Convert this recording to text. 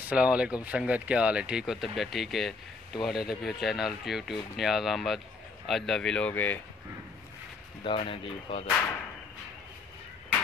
السلام علیکم سنگت، کیا حال ہے؟ ٹھیک ہو؟ طبیعت ٹھیک ہے؟ تہاݙے ݙیہدے پیو چینل یوٹیوب نیاز احمد۔ اڄ دا ولاگ ہے داݨے دی حفاظت۔